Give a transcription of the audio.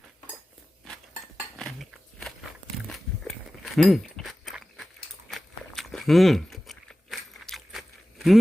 음. 음.